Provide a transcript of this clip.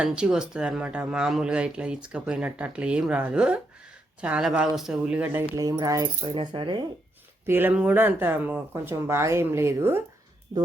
మంచిగా వస్తుంది అనమాట. మామూలుగా ఇట్లా ఇచ్చకపోయినట్టు అట్లా ఏం రాదు, చాలా బాగా వస్తుంది. ఉల్లిగడ్డ ఇట్లా ఏం రాయకపోయినా సరే పీలం కూడా అంత కొంచెం బాగా ఏం లేదు.